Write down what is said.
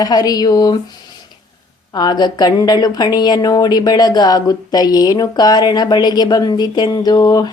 ಹರಿಯು. ಆಗ ಕಂಡಳು ಫಣಿಯ ನೋಡಿ ಬೆಳಗಾಗುತ್ತ ಏನು ಕಾರಣ ಬಳಿಗೆ ಬಂದಿತೆಂದು.